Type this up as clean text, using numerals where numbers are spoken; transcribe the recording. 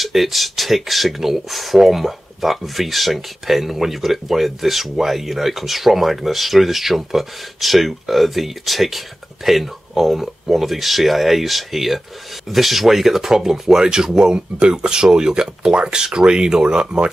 Its tick signal from that VSync pin when you've got it wired this way. You know, it comes from Agnus through this jumper to the tick pin on one of these CIAs here. This is where you get the problem, where it just won't boot at all. You'll get a black screen or my